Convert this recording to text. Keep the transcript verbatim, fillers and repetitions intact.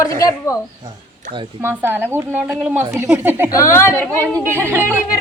Masala കൂട്ടണോണ്ടെങ്കിൽ muscle പിടിച്ചിട്ട്.